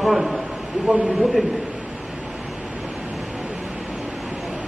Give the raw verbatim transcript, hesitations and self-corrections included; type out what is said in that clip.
Upang libutin.